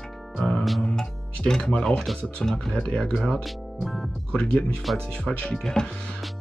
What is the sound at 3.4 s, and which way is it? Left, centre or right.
Speech, centre.